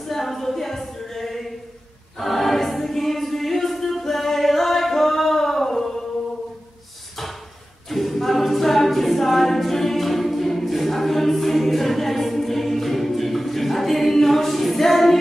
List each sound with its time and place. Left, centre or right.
0.1 s a sound: centre
2.1 s choir: centre
7.9 s a capella: centre